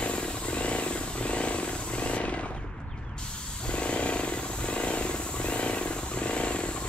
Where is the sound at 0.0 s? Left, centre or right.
Left.